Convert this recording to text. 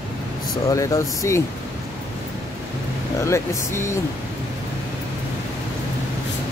So let us see. Let me see.